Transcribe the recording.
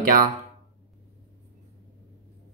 Cho.